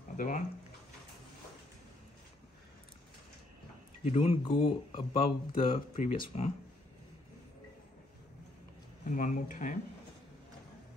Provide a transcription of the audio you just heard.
Other one. You don't go above the previous one. And one more time.